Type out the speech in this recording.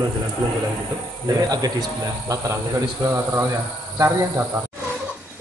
Benonjolan-benonjolan gitu. Tapi agak di sebelah lateralnya. Agak di sebelah lateralnya. Cari yang datar.